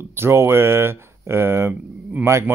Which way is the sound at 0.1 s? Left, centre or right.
Right.